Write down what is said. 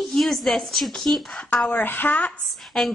Use this to keep our hats and